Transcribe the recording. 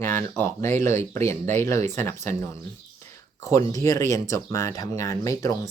งานออกได้เลยเปลี่ยนได้เลยสนับสนุน คนที่เรียนจบมาทำงานไม่ตรง